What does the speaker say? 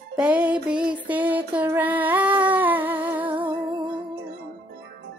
Baby, stick around.